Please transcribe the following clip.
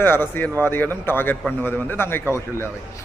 அரசியல்வாதிகளும் டார்கெட் பண்ணுவது வந்து தங்கை கௌசல்யாவை.